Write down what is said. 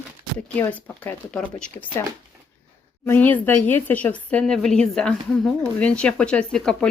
Такі ось пакети, торбочки, все. Мені здається, що все не влізе. Ну, він ще хоче свій.